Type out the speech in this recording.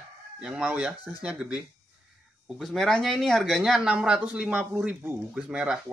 Yang mau ya, size-nya gede. Huges merahnya ini harganya 650.000, huges merah.